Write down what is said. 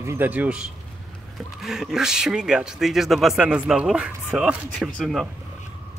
Widać już. Już śmiga. Czy ty idziesz do basenu znowu? Co, dziewczyno?